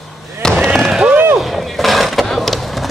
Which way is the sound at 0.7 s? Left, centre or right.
Centre.